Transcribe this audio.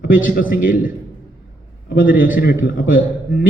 அப்போ H+ இங்கே இல்லை. அப்போ அந்த ரியாக்ஷன் விட்டலாம். அப்போ.